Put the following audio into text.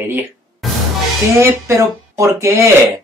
¿Qué? ¿Pero por qué?